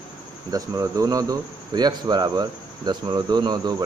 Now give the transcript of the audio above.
0.292, तो x बराबर 0.292।